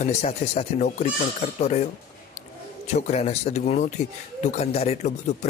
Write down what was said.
અને સાથે સાથે નોકરી પણ કરતો રહ્યો. છોકરાના સદગુણોથી દુકાનદાર એટલો બધો.